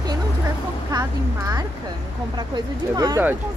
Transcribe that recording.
Quem não tiver focado em marca, em comprar coisa de marca, verdade.